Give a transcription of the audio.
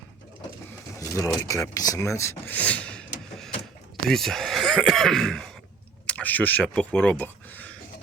Здоровий, крепкий самець. Дивіться, що ще по хворобах.